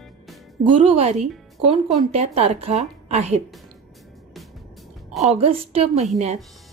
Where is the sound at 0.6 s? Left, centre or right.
Right.